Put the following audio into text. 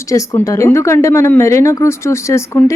చేసుకుంటారు. ఎందుకంటే మనం మెరీనా క్రూజ్ చూస్ చేసుకుంటే.